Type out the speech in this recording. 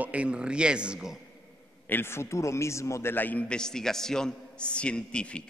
En riesgo el futuro mismo de la investigación científica.